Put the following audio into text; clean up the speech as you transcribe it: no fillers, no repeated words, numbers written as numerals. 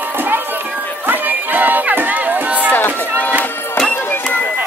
Stop it.